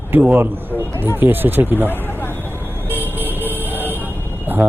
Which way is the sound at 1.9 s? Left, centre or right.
Left.